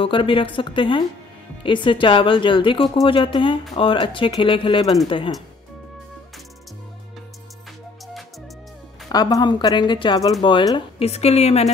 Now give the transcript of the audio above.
कर भी रख सकते हैं। इससे चावल जल्दी कुक हो जाते हैं और अच्छे खिले खिले बनते हैं। अब हम करेंगे चावल बॉयल। इसके लिए मैंने